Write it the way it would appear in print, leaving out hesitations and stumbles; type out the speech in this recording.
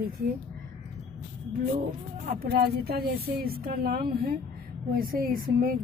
देखिए ब्लू अपराजिता जैसे इसका नाम है वैसे इसमें।